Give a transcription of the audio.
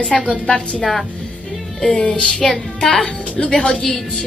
Dostałem go od babci na święta. Lubię chodzić.